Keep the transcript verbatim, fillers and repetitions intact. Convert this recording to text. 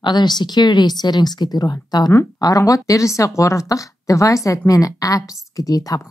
Одоо security settings гэдэг рүү хамтаа орно. Оронгууд дээрээсээ гурав дахь device admin apps гэдгийг та.